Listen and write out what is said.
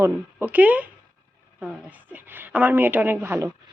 ওকে? আচ্ছা, আমার মেয়েটা অনেক ভালো।